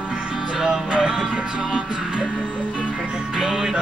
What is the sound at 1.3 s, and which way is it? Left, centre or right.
Music, right.